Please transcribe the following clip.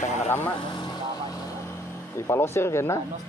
Tengah kamma. Ipalosir kena.